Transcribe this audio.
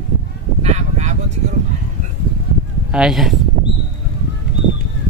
Na, mag-abot siguro. Ayan.